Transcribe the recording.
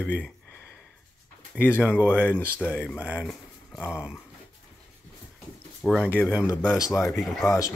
He's gonna go ahead and stay, man. We're gonna give him the best life he can possibly.